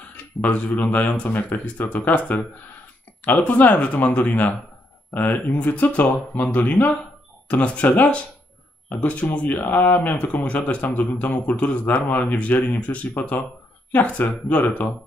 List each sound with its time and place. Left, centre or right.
0.0 s speech: left